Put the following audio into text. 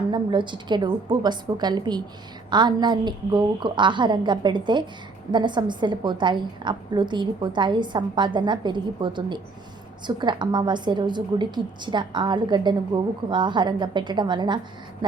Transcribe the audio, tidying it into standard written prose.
అన్నంలో చిటికెడు ఉప్పు పసుపు కలిపి ఆ అన్నాన్ని గోవుకు ఆహారంగా పెడితే ధన సమస్యలు పోతాయి, అప్పులు తీరిపోతాయి, సంపాదన పెరిగిపోతుంది. శుక్ర అమావాస్య రోజు గుడికి ఇచ్చిన ఆలుగడ్డను గోవుకు ఆహారంగా పెట్టడం వలన.